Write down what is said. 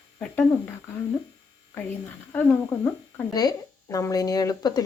പെട്ടെന്ന് ഉണ്ടാക്കാനും കഴിയുന്നതാണ്. അത് നമുക്കൊന്ന് കണ്ടേ. നമ്മളിനി എളുപ്പത്തിൽ.